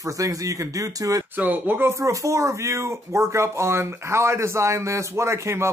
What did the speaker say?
For things that you can do to it. So we'll go through a full review, workup on how I designed this, what I came up